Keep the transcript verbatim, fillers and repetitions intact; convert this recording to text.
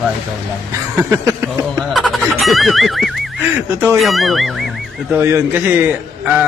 Ikaw lang. Oo nga. Totoo yan, bro. Totoo yun. Kasi, ah,